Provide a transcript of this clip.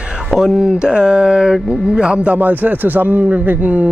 Und wir haben damals zusammen mit dem